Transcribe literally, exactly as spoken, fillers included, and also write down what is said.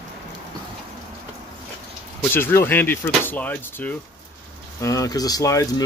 Which is real handy for the slides too, because uh, the slides move.